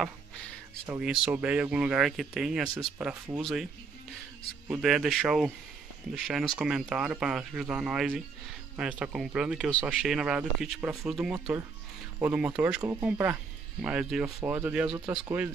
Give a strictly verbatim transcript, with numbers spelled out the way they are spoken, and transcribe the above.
Se alguém souber em algum lugar que tem esses parafusos aí, se puder deixar o deixar aí nos comentários para ajudar nós aí. Mas tá comprando, que eu só achei na verdade o kit parafuso do motor. Ou do motor acho que eu vou comprar, mas deu foto de as outras coisas.